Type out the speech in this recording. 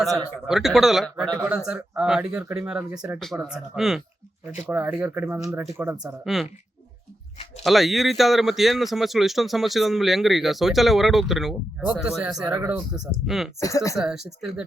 ರೊಟ್ಟಿ ಕೊಡೋದಲ್ಲ? ರೊಟ್ಟಿ ಕೊಡಲ್ಲ ಸರ್. ಅಡಿಗೆವ್ರು ಕಡಿಮೆ ಆರಂದ್ಗೆ ರೊಟ್ಟಿ ಕೊಡಲ್ಲ ಸರ್. ರೊಟ್ಟಿ ಕೊಡ, ಅಡಿಗೆವ್ರು ಕಡಿಮೆ ಆದಂದ್ರೆ ರೊಟ್ಟಿ ಕೊಡಲ್ಲ ಸರ್. ಅಲ್ಲ, ಈ ರೀತಿ ಆದ್ರೆ ಮತ್ತೆ ಏನು ಸಮಸ್ಯೆಗಳು? ಇಷ್ಟೊಂದು ಸಮಸ್ಯೆ ಅಂದ್ಮೇಲೆ ಹೆಂಗ್ರಿ ಈಗ ಶೌಚಾಲಯ ಹೊರಗಡೆ ಹೋಗ್ತೀರಿ ನೀವು? ಹೋಗ್ತೀವಿ ಸರ್, ಹೊರಗಡೆ ಹೋಗ್ತೀವಿ sir. Sixth sixth.